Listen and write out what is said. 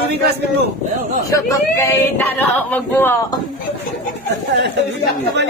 Yung classmate mo. Shout out kay Dano Magbuo.